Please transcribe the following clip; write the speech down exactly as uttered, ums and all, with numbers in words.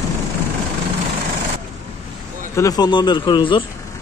Телефон номери көрүңүздөр.